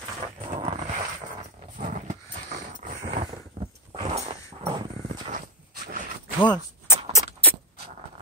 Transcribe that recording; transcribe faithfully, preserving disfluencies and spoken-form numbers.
Come on.